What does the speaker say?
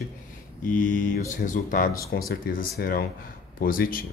E os resultados com certeza serão positivos.